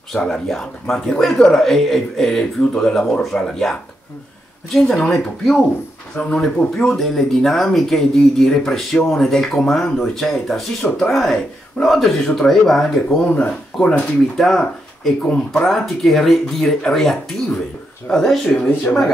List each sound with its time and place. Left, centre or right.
0.1 s speech: centre
4.9 s speech: centre
13.3 s speech: left
14.3 s speech: centre
15.2 s speech: centre
15.6 s speech: centre